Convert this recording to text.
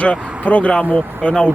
Programu na.